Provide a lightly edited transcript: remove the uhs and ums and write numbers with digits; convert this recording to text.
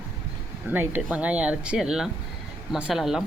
Night வெங்காயம் அரைச்சி எல்லாம் மசாலாலாம்.